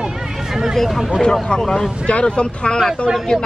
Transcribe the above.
មកយាយខំ អូច្រកថងដល់ចៃរសុំថងអាតូចគៀន។